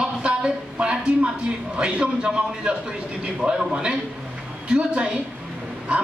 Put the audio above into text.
सत्ताले पार्टीमाथि हैकम जमाउने जस्तो स्थिति भयो भने त्यो चाहिँ।